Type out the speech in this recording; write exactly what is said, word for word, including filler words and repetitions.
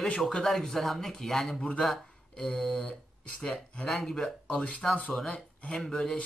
beş o kadar güzel hamle ki yani burada e, işte herhangi bir alıştan sonra hem böyle.